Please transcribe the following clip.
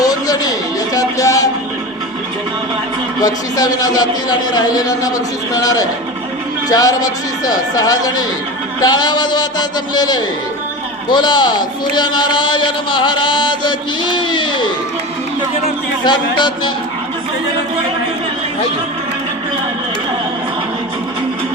दोन जणी याच्यातल्या बक्षिसाविना जातील आणि राहिलेल्यांना बक्षीस मिळणार आहे. चार बक्षीस, सहा जणी. टाळ्या वाजवा आता जमलेले. बोला सूर्यनारायण महाराज की. संत ज्ञान. आहे की?